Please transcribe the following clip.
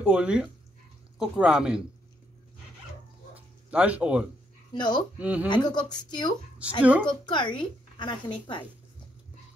Only cook ramen. That's all. No. I could cook stew. Stew? I could cook curry, and I can make pie.